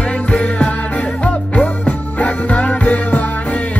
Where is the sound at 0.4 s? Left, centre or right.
Left.